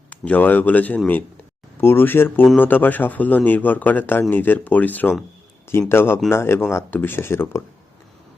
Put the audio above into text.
জবাবে বলেছেন মিথ। পুরুষের পূর্ণতা বা সাফল্য নির্ভর করে তার নিজের পরিশ্রম, চিন্তাভাবনা এবং আত্মবিশ্বাসের ওপর।